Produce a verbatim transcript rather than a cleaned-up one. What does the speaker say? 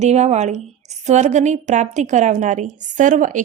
દેવાવાળી, સ્વર્ગની પ્રાપ્તિ કરાવનારી, સર્વ.